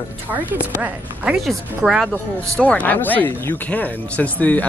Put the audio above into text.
Target's red. I could just grab the whole store and I win. Honestly, you can. Since the